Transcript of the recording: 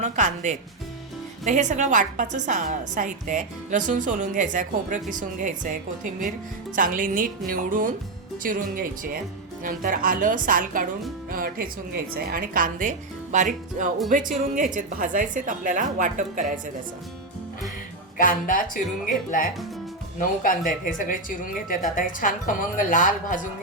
कांदे आहेत. तर हे सगळं वाटपाचं साहित्य आहे. लसूण सोलून घ्यायचं आहे, खोबरं किसून घ्यायचं आहे, कोथिंबीर चांगली नीट निवडून चिरून घ्यायची आहे. नंतर आलं साल काढून ठेचून घ्यायचं आहे आणि कांदे बारीक उभे चिरून घ्यायचे, भाजायचेत आपल्याला, वाटप करायचं आहे त्याचं. कांदा चिरून घेतला आहे, 9 कांदे आहेत, हे सगळे चिरून घेतलेत. आता हे छान खमंग लाल भाजून.